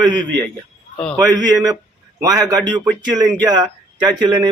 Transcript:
પૈવી ગયા. પૈવી અમે વાહે ગાડીઓ 25 લઈને ગયા, ત્યાંથી લઈને.